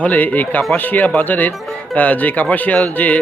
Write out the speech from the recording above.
তাহলে এই কাপাসিয়া বাজারের যে কাপাসিয়ার যে